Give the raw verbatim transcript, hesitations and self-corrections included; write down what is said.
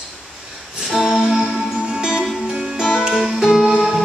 From.